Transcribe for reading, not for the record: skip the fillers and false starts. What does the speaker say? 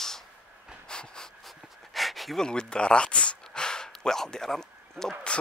Even with the rats. Well, there are not